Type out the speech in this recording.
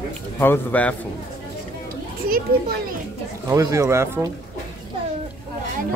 How is the waffle? Three people ate. How is your waffle?